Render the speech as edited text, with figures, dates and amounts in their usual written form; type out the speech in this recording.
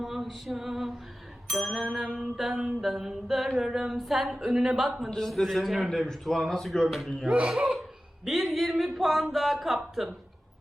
Akşam. Dananam dan dan dararım. Sen önüne bakmadığın İkisi de senin sürece. önündeymiş. Tuvana nasıl görmedin ya? Bir 20 puan daha kaptım.